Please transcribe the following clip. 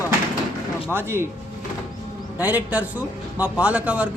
మాజీ డైరెక్టర్సు, మా పాలకవర్గ.